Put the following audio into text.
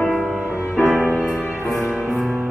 (no speech)